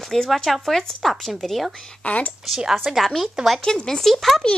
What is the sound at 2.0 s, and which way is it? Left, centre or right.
Speech, left.